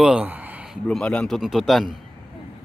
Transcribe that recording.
Belum ada entut-entutan.